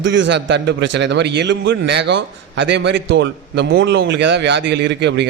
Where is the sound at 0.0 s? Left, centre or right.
Right.